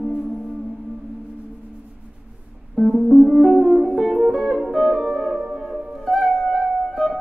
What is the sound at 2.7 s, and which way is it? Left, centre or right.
Music, centre.